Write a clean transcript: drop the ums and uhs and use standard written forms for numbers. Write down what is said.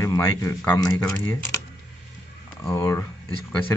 Mic काम नहीं कर रही है और इसको कैसे।